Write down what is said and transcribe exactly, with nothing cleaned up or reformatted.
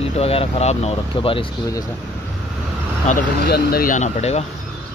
ईंट वगैरह ख़राब ना हो रखे हो बारिश की वजह से। हाँ तो फिर मुझे अंदर ही जाना पड़ेगा।